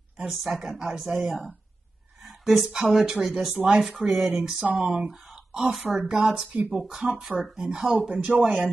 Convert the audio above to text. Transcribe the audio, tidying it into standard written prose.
as Second Isaiah. This poetry, this life-creating song, offered God's people comfort and hope and joy and